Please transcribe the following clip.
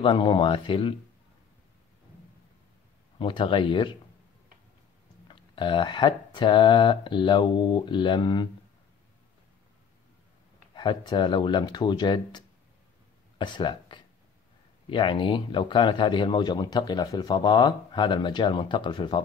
مماثل متغير حتى لو لم توجد أسلاك. يعني لو كانت هذه الموجة منتقلة في الفضاء، هذا المجال منتقل في الفضاء.